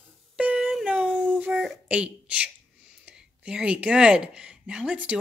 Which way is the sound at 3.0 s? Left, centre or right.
Right.